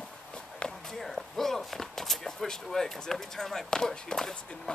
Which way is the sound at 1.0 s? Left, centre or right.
Centre.